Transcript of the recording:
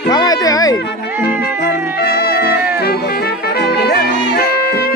Vamos, ahí.